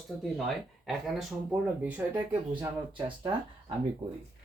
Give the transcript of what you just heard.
প্রস্তুতি নয়, এখানে সম্পূর্ণ বিষয়টাকে বোঝানোর চেষ্টা আমি করি।